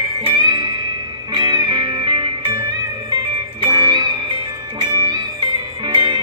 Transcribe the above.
(no speech)